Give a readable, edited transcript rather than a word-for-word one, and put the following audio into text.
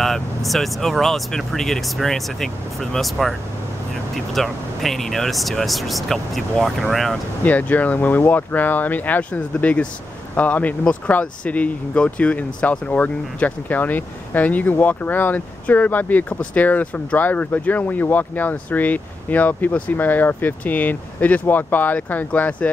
So it's overall, it's been a pretty good experience. I think for the most part, you know, people don't pay any notice to us. There's a couple people walking around. Yeah, generally when we walk around, I mean, Ashland is the biggest, the most crowded city you can go to in Southern Oregon, Jackson County, and you can walk around, and sure, it might be a couple stares from drivers, but generally when you're walking down the street, you know, people see my AR-15, they just walk by, they kind of glance at